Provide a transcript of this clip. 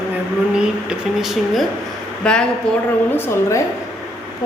எவ்வளோ NEET finishing. Back போடுறவங்களும் சொல்கிறேன்.